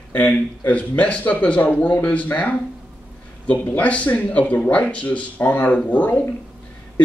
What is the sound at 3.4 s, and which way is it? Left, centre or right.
Speech, centre.